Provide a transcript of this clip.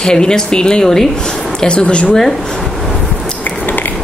Heaviness feel नहीं हो रही। कैसी खुशबू है।